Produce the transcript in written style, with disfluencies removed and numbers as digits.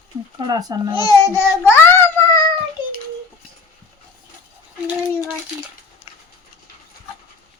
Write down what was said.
ఇక్కడ సన్నగా.